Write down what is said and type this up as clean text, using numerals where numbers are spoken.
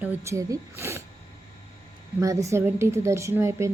వచ్చేది. మాది 70th దర్శనం అయిపోయింది.